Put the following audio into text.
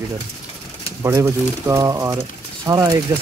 इधर बड़े वजूद का और सारा एक जैसा।